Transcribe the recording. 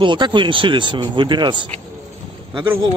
Было, как вы решились выбираться? На другого.